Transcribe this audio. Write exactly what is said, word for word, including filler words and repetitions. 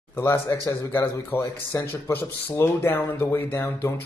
The last exercise we got is what we call eccentric push-ups. Slow down on the way down. Don't